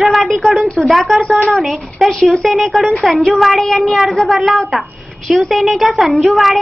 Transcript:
राष्ट्रवादीकडून सुधाकर सोनवणे तर शिवसेनेकडून संजू वाडे यांनी अर्ज भरला होता. शिवसेनेच्या संजू वाडे.